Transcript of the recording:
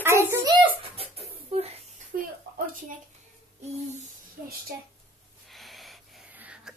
Ale to nie jest twój odcinek. I jeszcze.